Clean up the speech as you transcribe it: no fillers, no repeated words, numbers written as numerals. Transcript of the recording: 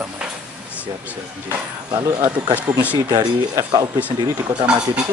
Madiun. Siap, siap. Lalu tugas fungsi dari FKUB sendiri di Kota Madiun itu